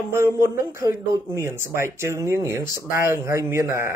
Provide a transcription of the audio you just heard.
មើលមុនហ្នឹងឃើញដូចមានស្បែកជើងនាងរៀងស្ដើងហើយមានអា។